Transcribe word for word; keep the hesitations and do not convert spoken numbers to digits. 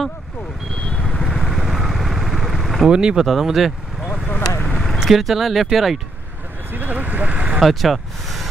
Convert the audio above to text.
वो नहीं पता था मुझे। किधर चलना है, लेफ्ट या राइट? अच्छा।